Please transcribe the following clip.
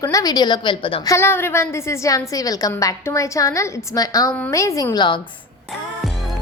ఉన్న వీడియోలోకి వెళ్ళిపోదాం. Hello everyone, this is Jhansi. Welcome back to my channel. It's my amazing vlogs.